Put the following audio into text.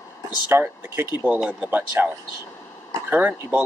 To start the Kick Ebola in the Butt Challenge. Current Ebola